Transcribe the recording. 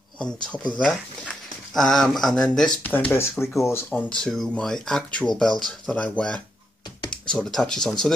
on top of there. And then this then basically goes onto my actual belt that I wear. So it attaches on. So